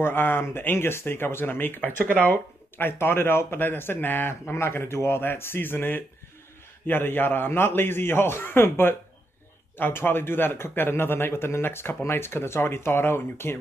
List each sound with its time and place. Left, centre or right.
0.0 s speech: left
2.8 s speech: left